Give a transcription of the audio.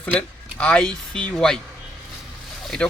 ফুলের ICY, এটাও।